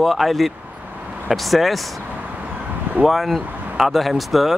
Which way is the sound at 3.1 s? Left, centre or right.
Centre.